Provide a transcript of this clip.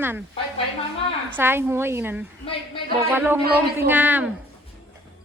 นั่น ไปไปมามา ซ้ายหัวอีกนั่น ไม่ บอกว่าลงลงพี่งาม